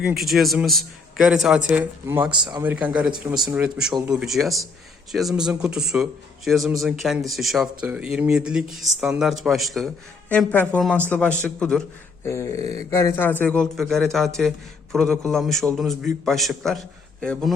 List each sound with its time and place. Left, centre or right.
0.0 s a man's voice: centre
2.3 s a man's voice: centre
2.6 s a man's voice: centre